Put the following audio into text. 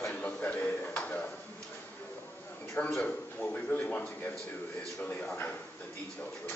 I looked at it, and in terms of what we really want to get to is really on the details, really.